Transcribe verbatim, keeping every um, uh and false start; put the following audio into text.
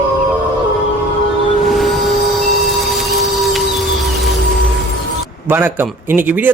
வணக்கம். இன்னைக்கு வீடியோ.